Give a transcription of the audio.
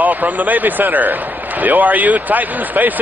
From the Mabee Center, the ORU Titans facing.